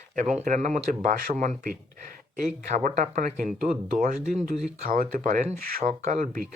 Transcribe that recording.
এবং এটার নাম হচ্ছে ভাসমান ফিড। এই খাবারটা আপনারা কিন্তু 10 দিন যদি খাওয়াতে পারেন সকাল বিকাল।